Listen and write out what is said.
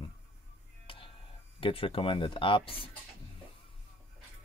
Get recommended apps.